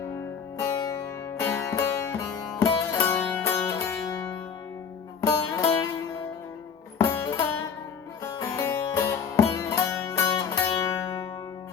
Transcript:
(no speech)